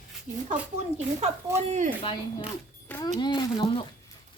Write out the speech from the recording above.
กินข้าวปุ้น กินข้าวปุ้น สบายดีพี่น้อง นี่ขนมลูก